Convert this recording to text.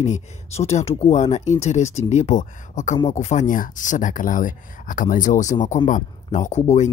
Sote hatukuwa na interest, ndipo wakaamua kufanya sadaka lawe. Akamalizia kusema kwamba na wakubwa wengi.